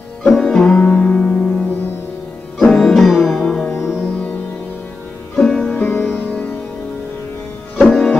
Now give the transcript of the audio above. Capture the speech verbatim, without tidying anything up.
(no speech)